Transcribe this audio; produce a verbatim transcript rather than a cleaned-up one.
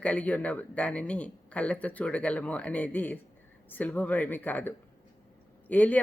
కలిగి ఉన్న దానిని కళ్ళతో చూడగలము అనేది సులభమేమి కాదు. ఏలియా.